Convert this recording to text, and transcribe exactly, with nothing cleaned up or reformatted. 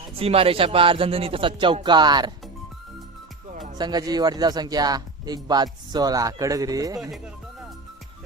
सीमारेषा पार, झणझणीत असा चौकार. संघाची वाढती धावसंख्या एक बाद सोळा. कडक रे.